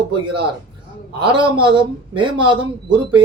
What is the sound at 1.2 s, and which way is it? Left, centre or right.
Speech, centre.